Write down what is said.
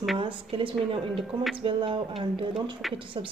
Mask. Let me know in the comments below, and don't forget to subscribe.